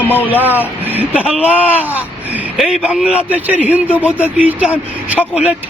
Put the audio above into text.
মাওলা আল্লাহ, এই বাংলাদেশের হিন্দু, বৌদ্ধ, খ্রিস্টান সকলের।